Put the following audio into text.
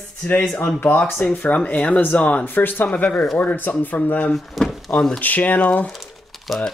Today's unboxing from Amazon. First time I've ever ordered something from them on the channel, but